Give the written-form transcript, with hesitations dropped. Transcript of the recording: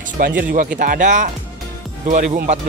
Banjir juga kita ada. 2014.